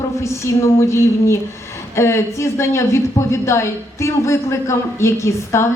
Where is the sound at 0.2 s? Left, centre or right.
Left.